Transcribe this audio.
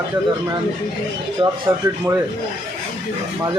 दरम्यान शॉर्ट सर्किटमुळे माझ्या.